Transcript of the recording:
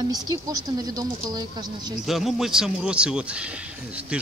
Міські кошти невідомо коли казначейство. Да, ну ми в цьому році, от.